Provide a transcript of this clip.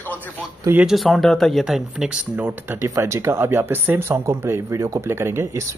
तो ये जो साउंड रहा था ये था Infinix Note 30 5G का। अब यहाँ पे सेम सॉन्ग को वीडियो को प्ले करेंगे इस।